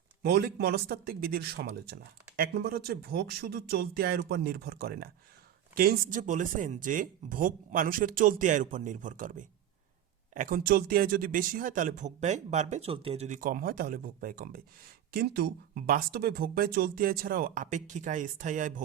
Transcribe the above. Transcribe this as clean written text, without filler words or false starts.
মৌলিক মনস্তাত্ত্বিক বিধির সমালোচনা। এক নম্বর হচ্ছে ভোগ শুধু চলতি আয়ের উপর নির্ভর করে না। কেইনস যে বলেছেন যে ভোগ মানুষের চলতি আয়ের উপর নির্ভর করবে। এখন চলতি আয় যদি বেশি হয় তাহলে ভোগ ব্যয় বাড়বে, চলতি আয় যদি কম হয় তাহলে ভোগ ব্যয় কমবে। কিন্তু বাস্তবে ভোগ ব্যয় চলতি আয় ছাড়াও আপেক্ষিক আয়, স্থায়ী আয়,